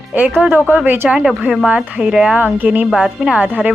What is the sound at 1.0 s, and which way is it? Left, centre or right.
Speech, centre.